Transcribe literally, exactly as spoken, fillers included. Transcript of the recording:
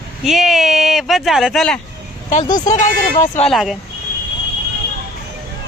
ये बस झालं, चला. त्याला दुसरं काहीतरी बसवा लागेल.